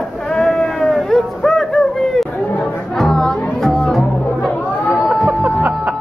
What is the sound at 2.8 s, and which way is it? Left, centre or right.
Music, centre.